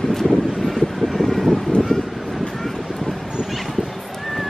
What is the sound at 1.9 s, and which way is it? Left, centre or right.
Vehicle, centre.